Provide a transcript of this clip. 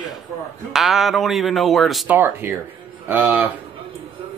I don't even know where to start here.